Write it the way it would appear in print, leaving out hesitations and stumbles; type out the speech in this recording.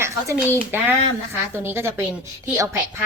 เขาจะมีด้ามนะคะ ตัวนี้ก็จะเป็นที่เอาแปะผ้า